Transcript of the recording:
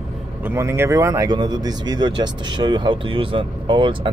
Good morning everyone, I'm gonna do this video just to show you how to use an old